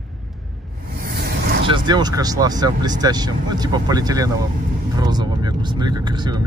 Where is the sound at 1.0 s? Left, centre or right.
Right.